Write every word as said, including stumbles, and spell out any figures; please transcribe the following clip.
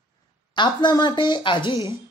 આપના માટે આજે.